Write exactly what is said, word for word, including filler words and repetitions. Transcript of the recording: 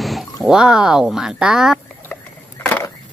Wow, mantap.